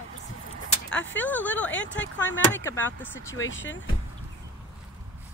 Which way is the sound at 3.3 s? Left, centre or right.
Left.